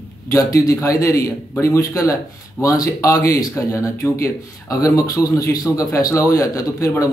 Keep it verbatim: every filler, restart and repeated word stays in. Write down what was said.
जाती हुई दिखाई दे रही है? बड़ी मुश्किल है वहाँ से आगे इसका जाना, क्योंकि अगर मखसूस नशिस्तों का फ़ैसला हो जाता है तो फिर बड़ा।